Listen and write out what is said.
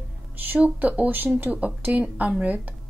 shook the ocean to obtain Amrit.